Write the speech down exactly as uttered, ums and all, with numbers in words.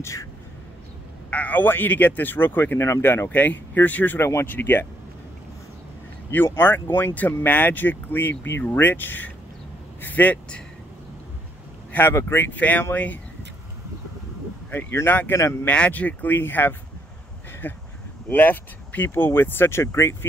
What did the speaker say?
I want you to get this real quick and then I'm done, okay? Here's, here's what I want you to get. You aren't going to magically be rich, fit, have a great family. Right? You're not gonna magically have left people with such a great feeling.